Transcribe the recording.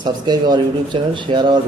Subscribe our YouTube channel, share our.